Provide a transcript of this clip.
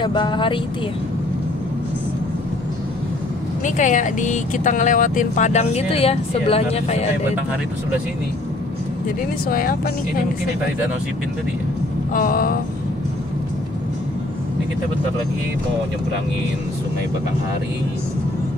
Bahari itu ya. Ini kayak di kita ngelewatin Padang gitu ya, sebelahnya kayak ada Sungai Batanghari itu sebelah sini. Jadi ini sungai apa nih? Ini mungkin yang tadi Danau Sipin tadi ya. Oh. Ini kita bentar lagi mau nyebrangin Sungai Batanghari.